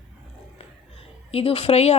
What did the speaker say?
ಇದು ಫ್ರೈ.